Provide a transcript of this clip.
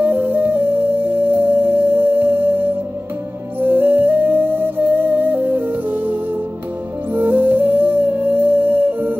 (no speech)